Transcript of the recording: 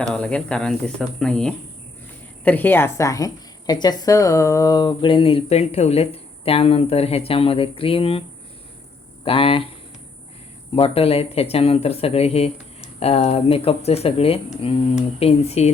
करावं लागेल कारण दिसत नाही आहे. तर हे असं आहे. ह्याच्यात सगळे नीलपेंट ठेवलेत. त्यानंतर ह्याच्यामध्ये क्रीम काय बॉटल आहेत. ह्याच्यानंतर सगळे हे मेकअपचे सगळे पेन्सिल.